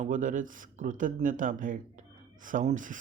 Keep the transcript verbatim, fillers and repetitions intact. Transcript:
अगोदरच कृतज्ञता भेट साऊंड.